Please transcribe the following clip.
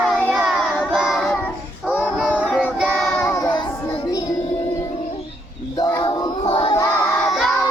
আবার ও মোর দারাস দিল। দাও খোদা।